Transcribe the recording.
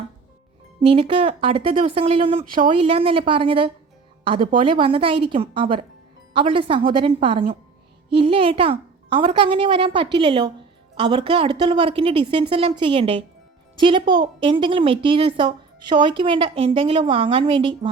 നിനക്ക് അടുത്ത ദിവസങ്ങളിലൊന്നും ഷോ ഇല്ലാന്നല്ലേ പറഞ്ഞത്? അതുപോലെ വന്നതായിരിക്കും അവർ, അവളുടെ സഹോദരൻ പറഞ്ഞു. ഇല്ല ഏട്ടാ, അവർക്കങ്ങനെ വരാൻ പറ്റില്ലല്ലോ. അവർക്ക് അടുത്തുള്ള വർക്കിന്റെ ഡിസൈൻസ് എല്ലാം ചെയ്യണ്ടേ? ചിലപ്പോൾ എന്തെങ്കിലും മെറ്റീരിയൽസോ ഷോയ്ക്ക് വേണ്ട എന്തെങ്കിലും വാങ്ങാൻ വേണ്ടി.